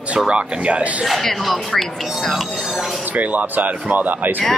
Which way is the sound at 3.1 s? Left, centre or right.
Right.